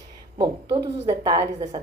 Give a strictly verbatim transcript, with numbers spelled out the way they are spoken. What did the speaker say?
Bom, todos os detalhes dessa